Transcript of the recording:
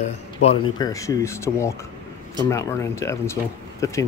Bought a new pair of shoes to walk from Mount Vernon to Evansville, 15